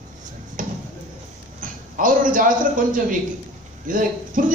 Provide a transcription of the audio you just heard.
அவரோட ஜாதகத்தில் கொஞ்சம் வீக். இதை புரிஞ்சு.